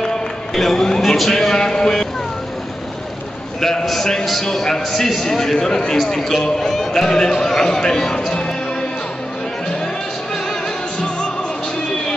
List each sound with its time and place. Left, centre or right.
0.6 s a man's voice: centre
3.8 s a man's voice: centre